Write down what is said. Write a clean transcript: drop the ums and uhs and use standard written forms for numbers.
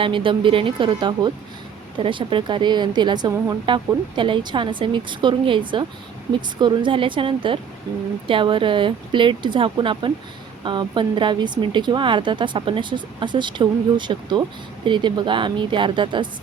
आम्ही दम बिर्याणी करत आहोत. तर अशा प्रकारे तेलाचं मोहन टाकून त्यालाही छान असं मिक्स करून घ्यायचं. मिक्स करून झाल्याच्यानंतर त्यावर प्लेट झाकून आपण 15-20 मिनटं किंवा अर्धा तास आपण असंच ठेवून घेऊ शकतो. तर इथे बघा, आम्ही इथे अर्धा तास.